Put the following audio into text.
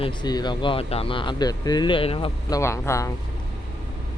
FC เราก็จะมาอัปเดตเรื่อยๆนะครับ ระหว่างทาง